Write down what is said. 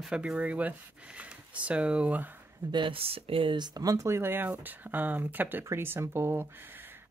February with. So this is the monthly layout. Kept it pretty simple.